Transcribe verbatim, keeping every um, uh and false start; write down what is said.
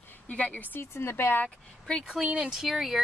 You got your seats in the back, pretty clean interior.